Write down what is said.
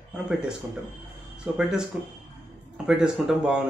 మనం పెట్టేసుకుంటాం. సో పెట్టేసుకుంటాం, బాగుంది.